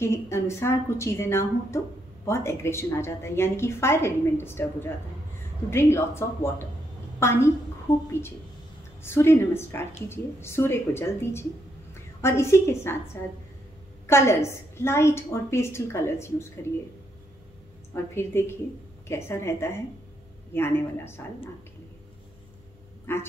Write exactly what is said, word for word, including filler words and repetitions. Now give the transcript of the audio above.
के अनुसार कुछ चीज़ें ना हो तो बहुत एग्रेशन आ जाता है, यानी कि fire element disturb हो जाता है। तो drink lots of water, पानी खूब पीजिए, सूर्य नमस्कार कीजिए, सूर्य को जल दीजिए और इसी के साथ साथ कलर्स, लाइट और pastel colours use करिए और फिर देखिए कैसा रहता है ये आने वाला साल आपके लिए। आज।